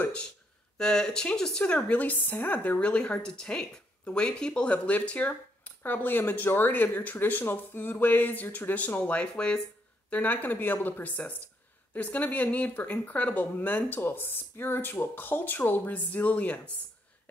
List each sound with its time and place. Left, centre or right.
0.7 s a woman's voice: centre